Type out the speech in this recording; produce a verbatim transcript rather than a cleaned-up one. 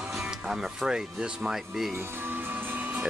I'm afraid this might be.